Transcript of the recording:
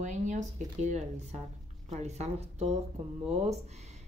Sueños que quiere realizar, realizarlos todos con vos.